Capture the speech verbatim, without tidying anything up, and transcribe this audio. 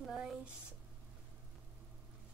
Nice.